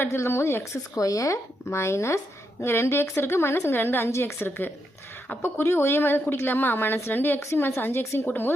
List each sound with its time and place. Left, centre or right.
0.0 s speech: left